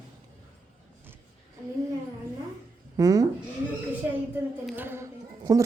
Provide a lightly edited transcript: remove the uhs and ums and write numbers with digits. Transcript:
ನಿನ್ನೆ ಅಣ್ಣ. ಹ್ಞೂ. ನಿನ್ನೆ ಖುಷಿ ಆಗಿತ್ತಂತೆ ನೋಡ್ಬೇಕಾಯ್ತು. ಕುಂದ್ರ.